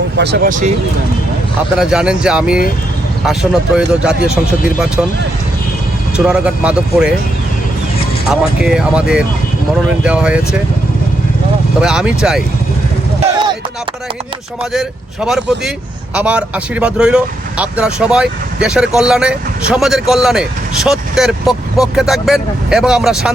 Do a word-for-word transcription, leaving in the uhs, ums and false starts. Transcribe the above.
পাশাপাশি আপনারা জানেন যে আমি আসন্ন ত্রয়োদশ জাতীয় সংসদ নির্বাচন চুনারুঘাট মাধবপুরে আমাকে আমাদের মনোনয়ন দেওয়া হয়েছে। তবে আমি চাই, এই জন্য আপনারা হিন্দু সমাজের সবার প্রতি আমার আশীর্বাদ রইল, আপনারা সবাই দেশের কল্যাণে, সমাজের কল্যাণে সত্যের পক্ষে থাকবেন এবং আমরা।